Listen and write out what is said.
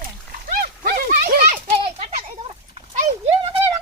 ஏய், ஏய், ஏய், கட்டாத, இதோ. ஏய், இரு மக்களே.